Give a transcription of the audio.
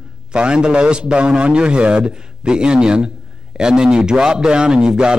Find the lowest bone on your head, the inion, and then you drop down and you've got